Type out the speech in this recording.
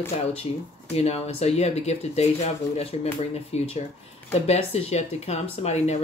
Without you, you know. And so you have the gift of deja vu. That's remembering the future. The best is yet to come. Somebody never